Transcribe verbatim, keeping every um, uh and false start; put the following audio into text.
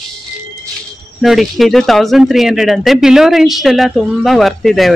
ನೋಡಿ, ಇದು thousand three hundred ಅಂತೆ. ಬಿಲೋ ರೇಂಜ್ ಎಲ್ಲ ತುಂಬಾ ವರ್ತ್ ಇದೆ.